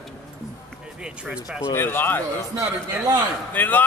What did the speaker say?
It'd be a trespassing. They lie. No, it's not. They're lying. They lie.